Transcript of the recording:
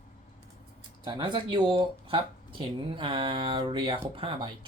จากนั้น skill ครับเห็น rear ครบ5ใบ